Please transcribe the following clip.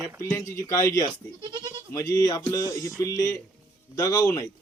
ह्या पिल्ल्यांची जी काळजी असते, म्हणजे आपलं हे पिल्ले दगावू नाहीत.